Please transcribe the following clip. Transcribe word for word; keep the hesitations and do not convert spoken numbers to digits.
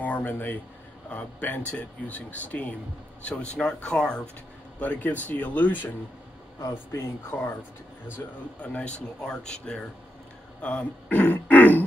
And they uh, bent it using steam. So it's not carved, but it gives the illusion of being carved. It has a, a nice little arch there. Um,